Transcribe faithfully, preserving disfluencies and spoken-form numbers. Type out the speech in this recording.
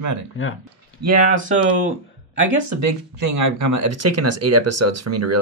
Medic, yeah. Yeah, so I guess the big thing I've come, it's taken us eight episodes for me to realize.